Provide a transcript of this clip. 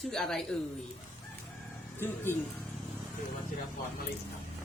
ชื่ออะไรเอ่ย ชื่อจริง ชื่อวชิรพรมะลิครับ